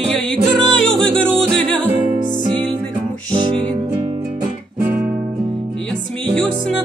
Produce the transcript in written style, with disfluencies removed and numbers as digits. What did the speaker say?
Я играю в игру для сильных мужчин. Я смеюсь над